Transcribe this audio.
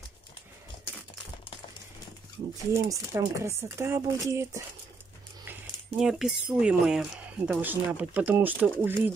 Надеемся, там красота будет неописуемая должна быть, потому что